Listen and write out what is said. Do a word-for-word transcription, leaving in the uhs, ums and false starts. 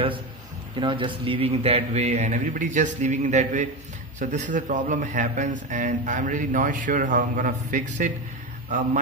You know, just leaving that way, and everybody just leaving that way. So this is a problem happens, and I'm really not sure how I'm gonna fix it. Uh,